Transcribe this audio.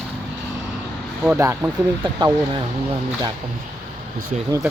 เพราะดากมันคือแมงตับเต่านะ มันว่ามีดากมันสวยๆ คือแมงตับ